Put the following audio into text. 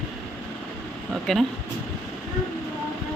ఓకేనా?